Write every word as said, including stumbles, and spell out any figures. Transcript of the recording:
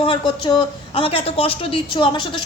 করছো, আমাকে এত কষ্ট দিচ্ছ, আমার সাথে।